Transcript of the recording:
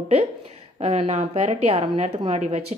போட்டு நான் பெரட்டி அரை மணி நேரத்துக்கு முன்னாடி வச்சு.